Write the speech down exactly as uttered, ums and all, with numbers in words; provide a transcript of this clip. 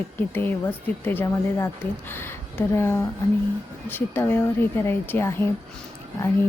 की ते व्यवस्थित त्याच्यामध्ये जातील. तर आणि अशी तव्यावर हे करायची आहे आणि.